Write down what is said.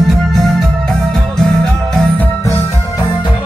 Todos los invitados.